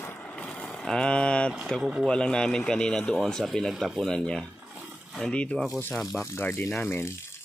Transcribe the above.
At kakukuha lang namin kanina doon sa pinagtapunan niya. Nandito ako sa back garden namin.